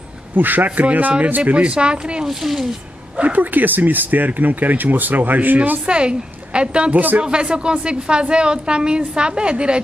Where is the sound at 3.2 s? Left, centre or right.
Right.